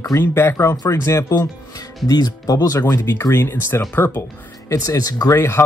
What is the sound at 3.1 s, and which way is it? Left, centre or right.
Speech, left.